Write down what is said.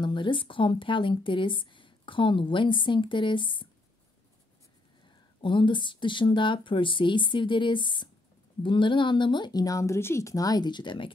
Tanımlarız. Compelling deriz, convincing deriz. Onun dışında persuasive deriz. Bunların anlamı inandırıcı, ikna edici demek.